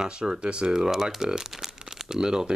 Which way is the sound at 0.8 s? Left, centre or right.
Centre.